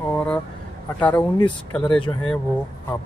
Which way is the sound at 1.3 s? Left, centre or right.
Centre.